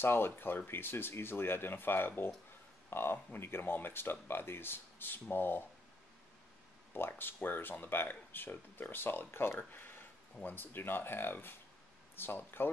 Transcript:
Solid color pieces, easily identifiable when you get them all mixed up by these small black squares on the back, show that they're a solid color. The ones that do not have solid color.